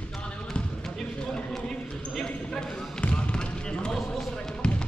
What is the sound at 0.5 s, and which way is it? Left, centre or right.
Basketball bounce, left.